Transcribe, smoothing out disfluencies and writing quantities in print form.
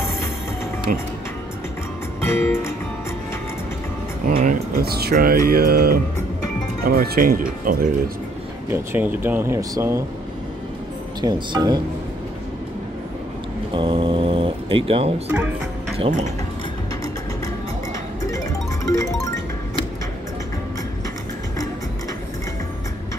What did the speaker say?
All right, let's try, how do I change it? Oh, there it is. You gotta change it down here, son. 10 cent. $8? Come on.